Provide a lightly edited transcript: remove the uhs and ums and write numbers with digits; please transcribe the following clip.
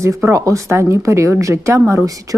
Про останній період життя Марусі.